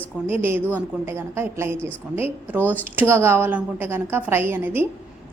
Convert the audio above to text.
చేసుకోండి, లేదు అనుకుంటే కనుక ఇట్లాగే చేసుకోండి. రోస్ట్గా కావాలనుకుంటే కనుక ఫ్రై అనేది.